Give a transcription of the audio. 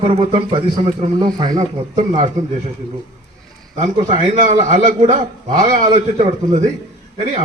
ప్రభుత్వం 10 సంవత్సరంలో ఫైనాన్స్ మొత్తం నాశనం చేసేసిండ్రు. దానికోసం అయినా అలా కూడా బాగా ఆలోచించబడుతున్నది. కానీ.